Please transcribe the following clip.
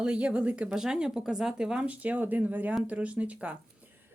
Але є велике бажання показати вам ще один варіант рушничка.